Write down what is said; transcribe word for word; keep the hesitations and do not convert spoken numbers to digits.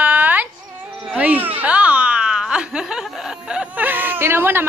Ay! Ah! Tingnan mo na.